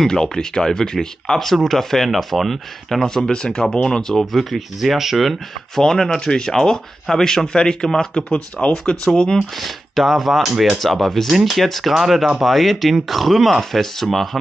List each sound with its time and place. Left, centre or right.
0.0 s speech: centre
3.3 s speech: centre
4.2 s speech: centre
5.8 s speech: centre
9.6 s speech: centre